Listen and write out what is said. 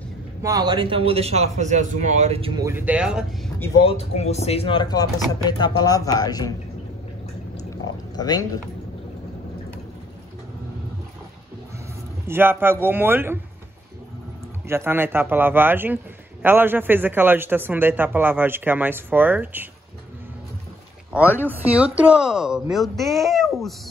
Bom, agora então eu vou deixar ela fazer as 1 hora de molho dela e volto com vocês na hora que ela passar pra etapa lavagem. Ó, tá vendo? Já apagou o molho. Já tá na etapa lavagem. Ela já fez aquela agitação da etapa lavagem, que é a mais forte. Olha o filtro! Meu Deus!